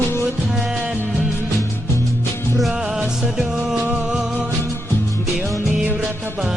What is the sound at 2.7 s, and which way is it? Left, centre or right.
Music, centre.